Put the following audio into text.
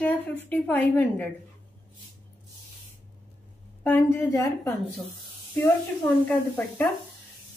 है 5500, 5500, pure chiffon का दुपट्टा।